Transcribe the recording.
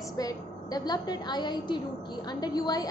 Bed developed at IIT Roorkee under UI.